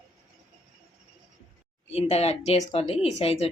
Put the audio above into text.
ఇంత కట్ చేసుకోవాలి ఈ సైజు.